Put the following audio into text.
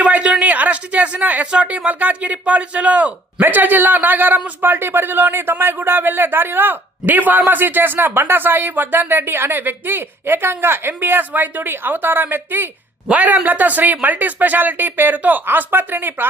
వైద్యుడిని అరెస్ట్ చేసిన ఎస్ఓటి మల్కాజ్గిరి పోలీసులు. మేడ్చల్ జిల్లా నాగారం మున్సిపాలిటీ పరిధిలోని దమ్మాయిగూడ వెళ్లే దారిలో డి ఫార్మసీ చేసిన బండసాయి వర్ధన్ రెడ్డి అనే వ్యక్తి ఏకంగా ఎంబీఎస్ వైద్యుడి అవతారం ఎత్తి వైరం లతశ్రీ మల్టీ స్పెషాలిటీ పేరుతో ఆసుపత్రిని.